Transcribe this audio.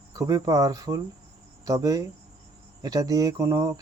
খুবই পাওয়ারফুল। তবে এটা দিয়ে কোনো